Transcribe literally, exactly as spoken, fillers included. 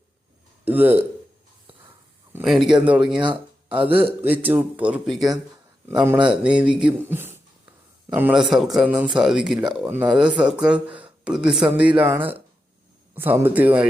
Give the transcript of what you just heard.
ഇത് മേടിക്കാൻ തുടങ്ങിയാൽ അത് വെച്ച് പൊറുപ്പിക്കാൻ നമ്മുടെ നീതിക്കും നമ്മുടെ സർക്കാരിനും സാധിക്കില്ല. ഒന്നാമത് സർക്കാർ പ്രതിസന്ധിയിലാണ് സാമ്പത്തികമായി.